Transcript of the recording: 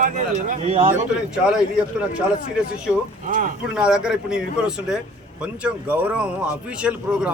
చెప్తున్నా, చాలా ఇది చెప్తున్నా, చాలా సీరియస్ ఇష్యూ. ఇప్పుడు నా దగ్గర ఇప్పుడు నేను రిపేర్ వస్తుంటే కొంచెం గౌరవం, అఫీషియల్ ప్రోగ్రామ్.